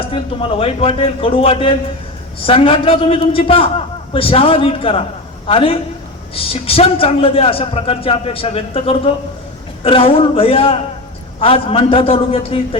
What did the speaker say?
असतील, तुम्हाला वाईट वाटेल, कडू वाटेल. संघटना तुम्ही तुमची पहा, पण शाळा नीट करा आणि शिक्षण चांगलं द्या, अशा प्रकारची अपेक्षा व्यक्त करतो. राहुल भैया आज मंठा तालुक्यातली.